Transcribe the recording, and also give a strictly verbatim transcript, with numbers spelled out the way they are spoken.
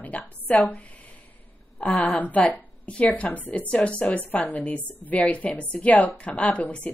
Up. So, um, but here comes, it's so, so it's fun when these very famous sugyot come up and we see.